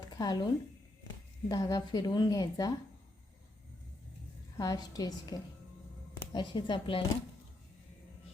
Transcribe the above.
खालून धागा फिरवून घ्यायचा, हा स्टिच केला. अशीच आपल्याला.